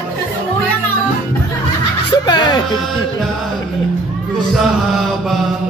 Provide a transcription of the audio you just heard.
Kuya ka, oh. Super! Ko sa habang.